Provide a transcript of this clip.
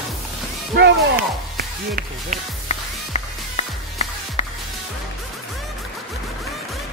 Bravo! Beautiful.